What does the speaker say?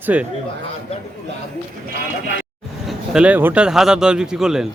তাহলে ভুট্টা 1010 বিক্রি করলেন।